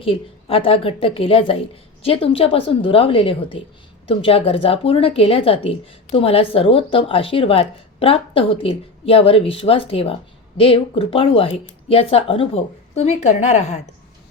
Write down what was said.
देखील आता घट्ट केल्या जाईल, जे तुमच्यापासून दुरावलेले होते. तुमच्या गरजा पूर्ण केल्या जातील. तुम्हाला सर्वोत्तम आशीर्वाद प्राप्त होतील यावर विश्वास ठेवा. देव कृपाळू आहे याचा अनुभव तुम्ही करणार आहात.